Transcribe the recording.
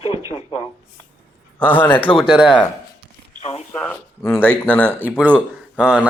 వచ్చింది సార్. ఆహా, నెట్లో కొట్టారా? అవును సార్. రైట్ నాన్న. ఇప్పుడు.